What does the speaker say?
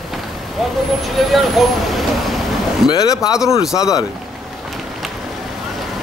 მერე პატრული სად არის?